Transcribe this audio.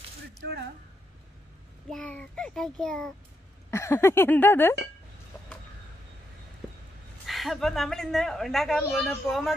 എന്താ അത്? അപ്പൊ നമ്മളിന്ന് ഉണ്ടാക്കാൻ പോകുന്ന.